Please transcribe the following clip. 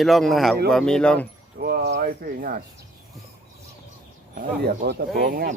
ลงนะครับ บ่มีลง ว้าย ซื้อยาก หาเรียกเอาแต่ตัวงาม